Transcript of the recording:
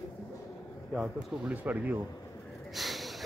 क्या तो उसको पुलिस पड़ गई हो।